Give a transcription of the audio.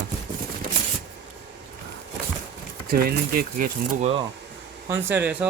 들어있는 게 그게 전부고요. 헌셀에서.